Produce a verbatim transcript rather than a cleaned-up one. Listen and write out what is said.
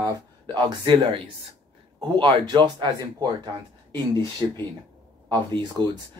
The auxiliaries, who are just as important in the shipping of these goods.